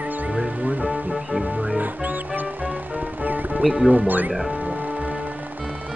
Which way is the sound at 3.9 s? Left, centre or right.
Right.